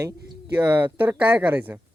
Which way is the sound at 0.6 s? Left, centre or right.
Right.